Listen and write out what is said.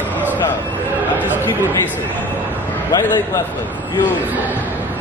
Each time. I'm just keeping it basic. Right leg, left leg. Beautiful.